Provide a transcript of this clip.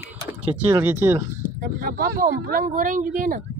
Kecil, kecil. Tapi seng apa-apa, Om, pulang goreng juga enak.